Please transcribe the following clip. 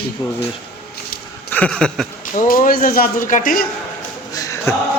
কি করবে? ওই যে জাদুর কাঠি।